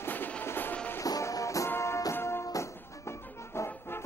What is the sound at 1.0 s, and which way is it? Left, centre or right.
Music, left.